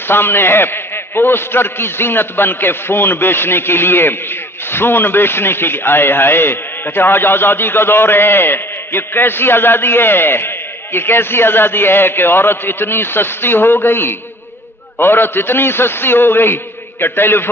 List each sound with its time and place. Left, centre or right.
0.1 s a man's voice: left